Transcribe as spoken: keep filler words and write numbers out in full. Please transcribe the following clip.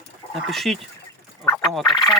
Напишіть, у кого так само.